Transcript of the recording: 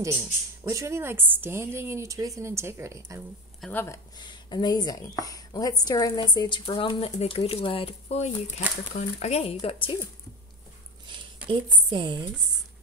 Literally like standing in your truth and integrity. I love it. Amazing. Let's draw a message from the good word for you, Capricorn. Okay, you got two. It says,